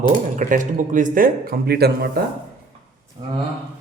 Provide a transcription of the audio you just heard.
ఇంకా టెక్స్ట్ బుక్లు ఇస్తే కంప్లీట్ అనమాట.